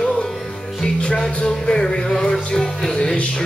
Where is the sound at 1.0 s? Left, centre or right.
Left.